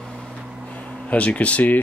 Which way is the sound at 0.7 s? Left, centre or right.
Left.